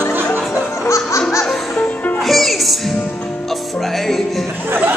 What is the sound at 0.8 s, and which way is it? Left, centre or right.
Music, left.